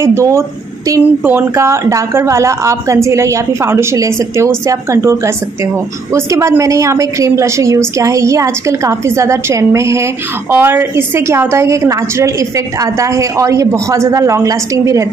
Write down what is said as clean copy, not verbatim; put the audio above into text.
2-3 tone का darker वाला आप कंसीलर या फिर फाउंडेशन ले सकते हो, उससे आप कंट्रोल कर सकते हो। उसके बाद मैंने यहाँ पे cream blusher use किया है। ये आजकल काफ़ी ज़्यादा ट्रेंड में है और इससे क्या होता है कि एक नेचुरल इफेक्ट आता है और ये बहुत ज़्यादा लॉन्ग लास्टिंग भी रहता।